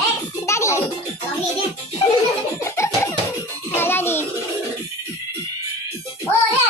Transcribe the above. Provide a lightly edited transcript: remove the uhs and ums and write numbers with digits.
Daddy. Ah, Daddy. Oh, yeah.